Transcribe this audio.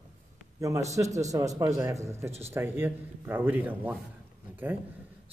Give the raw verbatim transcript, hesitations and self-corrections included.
You're my sister, so I suppose I have to let you stay here, but I really don't want her, okay?